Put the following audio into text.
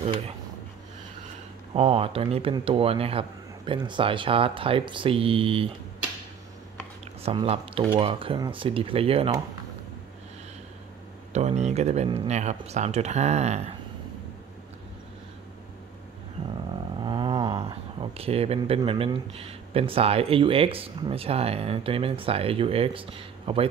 เอ่ย อ๋อ ตัวนี้เป็นตัวเนี่ยครับ เป็นสายชาร์จ Type C สำหรับตัวเครื่อง CD player เนาะ ตัวนี้ก็จะเป็นเนี่ยครับ 3.5 อ๋อ โอเค เป็นเหมือนเป็นสาย AUX ไม่ใช่ ตัวนี้เป็นสาย AUX เอาไว้